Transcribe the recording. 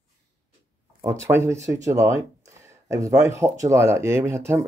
On 2022 July, it was a very hot July that year. We had